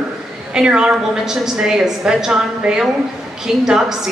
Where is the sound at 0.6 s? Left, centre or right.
Centre.